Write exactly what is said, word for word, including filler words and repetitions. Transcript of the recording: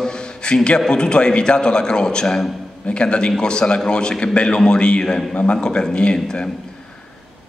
Finché ha potuto ha evitato la croce, non è che è andato in corsa alla croce, che bello morire, ma manco per niente.